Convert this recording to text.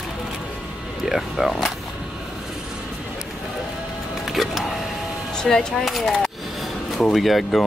Yeah, that one. Good. Should I try it? What we got going.